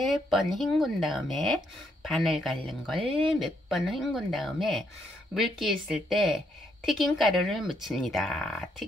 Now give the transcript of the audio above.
번 헹군 다음에 반을 갈른 걸 몇 번 헹군 다음에 물기 있을 때 튀김가루를 묻힙니다.